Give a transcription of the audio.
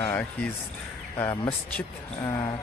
His masjid.